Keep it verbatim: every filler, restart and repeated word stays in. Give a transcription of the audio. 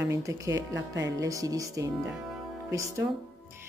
Veramente che la pelle si distende. Questo.